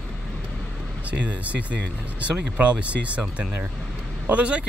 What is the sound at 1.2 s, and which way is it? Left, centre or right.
Speech, right.